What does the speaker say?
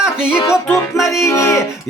Їх отут на війні.